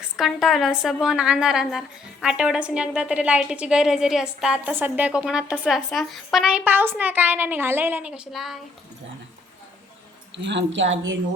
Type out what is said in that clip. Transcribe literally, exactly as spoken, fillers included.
कंटाळलो असं बन अंधार अंधार. आठवड्यासून एकदा तरी लाईटीची गैरहजेरी असता. आता सध्या कोकणात तसं असा, पण आई पाऊस नाही काय नाही आणि घालायला नाही कशी लाईट. आमच्या आजी.